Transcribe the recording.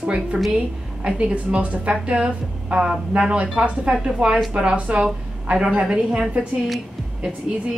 Great for me. I think it's the most effective, not only cost effective wise, but also I don't have any hand fatigue. It's easy.